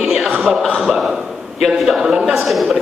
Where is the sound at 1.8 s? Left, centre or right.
Centre.